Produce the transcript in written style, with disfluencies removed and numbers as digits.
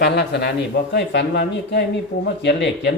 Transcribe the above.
ฝันลักษณะนี้บ่เคยฝันว่าเคยมีผู้มาเขียนเลขเขียน